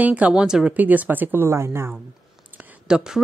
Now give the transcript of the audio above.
Think I want to repeat this particular line now. The